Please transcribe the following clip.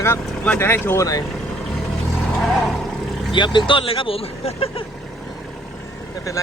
ครับว่าจะให้โชว์หน่อย เหยียบหนึ่งต้นเลยครับผม ไม่เป็นไร